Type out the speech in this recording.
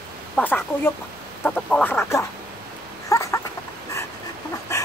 Basah kuyup tetap olahraga.